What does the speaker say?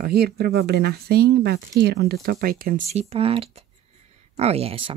Here probably nothing, but here on the top I can see part. Oh yeah, some.